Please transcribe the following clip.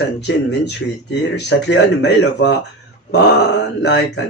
Chanchin min chhui tir satliah a ni mai lova, hmanlai kan.